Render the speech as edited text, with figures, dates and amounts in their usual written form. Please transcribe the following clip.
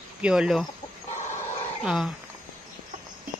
Piolo. Ah.